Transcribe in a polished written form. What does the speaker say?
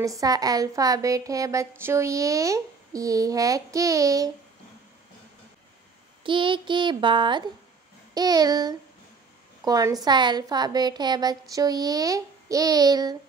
कौन सा अल्फ़ाबेट है बच्चों ये? ये है के। के के बाद एल। कौन सा अल्फ़ाबेट है बच्चों ये? एल।